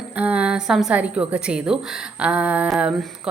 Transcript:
സംസാരിക്കുകയൊക്കെ ചെയ്തു.